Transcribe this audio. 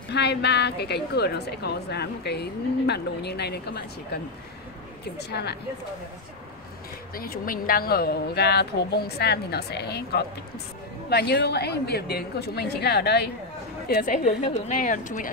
Hai ba cái cánh cửa nó sẽ có dán một cái bản đồ như này nên các bạn chỉ cần kiểm tra lại. Giống như chúng mình đang ở ga Dobongsan thì nó sẽ có tích. Và như lúc nãy điểm đến của chúng mình chính là ở đây, thì nó sẽ hướng theo hướng này là chúng mình đã.